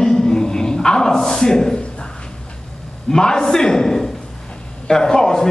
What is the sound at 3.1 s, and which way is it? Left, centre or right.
A man's voice, left.